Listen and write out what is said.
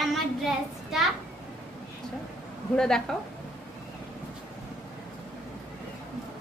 আমার ড্রেসটা। আচ্ছা, ঘুরে দেখাও।